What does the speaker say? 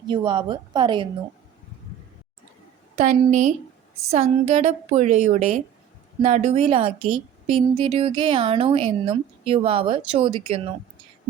യുവാവ് പറയുന്നു. തന്നെ സങ്കടപ്പുഴയുടെ നടുവിലാക്കി പിന്തിരിയുകയാണോ എന്നും യുവാവ് ചോദിക്കുന്നു.